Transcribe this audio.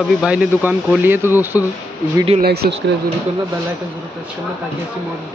अभी भाई ने दुकान खोली है, तो दोस्तों video like subscribe जरूर करना, बेल आइकन जरूर प्रेस करना ताकि ऐसी।